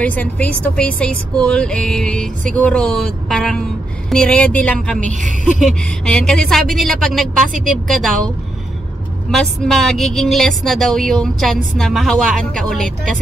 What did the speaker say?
And face to face sa school, eh siguro parang ni-ready lang kami. Ayan, kasi sabi nila pag nag-positive ka daw, mas magiging less na daw yung chance na mahawaan ka ulit. Kasi